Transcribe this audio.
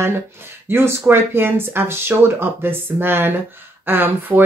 You Scorpions have showed up this man for